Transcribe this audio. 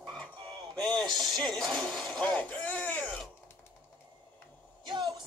Man, shit, it's good to be home. Damn. Yo, what's